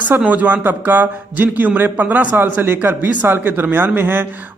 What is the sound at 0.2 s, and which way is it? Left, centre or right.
A man's voice, right.